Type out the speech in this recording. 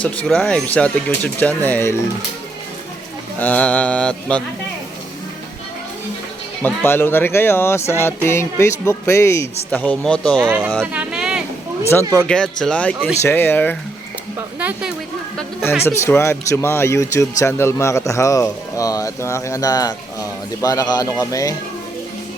Subscribe sa ating YouTube channel. At mag-follow na rin kayo sa ating Facebook page, Taho Moto. At don't forget to like and share Natay, wait lang. and subscribe to my YouTube channel, mga kataho. Oh, ito ang aking anak. Oh, di ba nakaano kami?